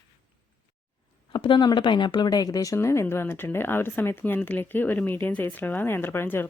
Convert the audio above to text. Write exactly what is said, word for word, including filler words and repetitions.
അപ്പോൾ നമ്മുടെ പൈനാപ്പിൾ ഇവിടെ ഏകദേശം ഒന്ന് വെന്ത് വന്നിട്ടുണ്ട്. ആ ഒരു സമയത്ത് ഞാനിതിലേക്ക് ഒരു മീഡിയം സൈസിലുള്ള നേന്ത്രപ്പഴം ചേർത്ത്.